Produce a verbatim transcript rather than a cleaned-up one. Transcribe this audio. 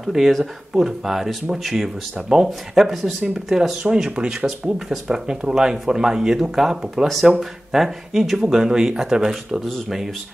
Natureza por vários motivos, tá bom? É preciso sempre ter ações de políticas públicas para controlar, informar e educar a população, né? E divulgando aí através de todos os meios.